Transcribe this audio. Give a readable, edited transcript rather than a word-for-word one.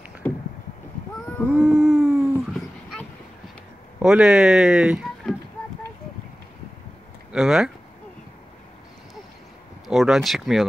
Oley. Ömer. Oradan çıkmayalım.